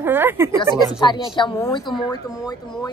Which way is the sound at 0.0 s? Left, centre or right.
Centre.